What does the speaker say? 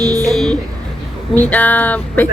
Mi.